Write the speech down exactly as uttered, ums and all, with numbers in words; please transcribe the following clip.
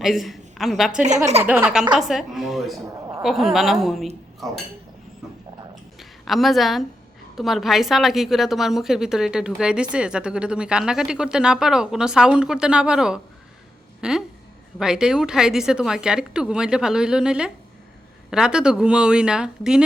এই যে আমি বাচ্চা নিয়ে পারি না, দেখো না কান্তাছে, কখন বানাবো আমি? আম্মা জান, তোমার ভাই চালাকি করে তোমার মুখের ভিতরে এটা ঢুকাই দিছে যাতে করে তুমি কান্নাকাটি করতে না পারো, কোনো সাউন্ড করতে না পারো। হ্যাঁ, ভাইটাই উঠাই দিছে তোমাকে। আরেকটু ঘুমাইলে ভালো হইলো, নাইলে রাতে তো ঘুমাওই না, দিনে।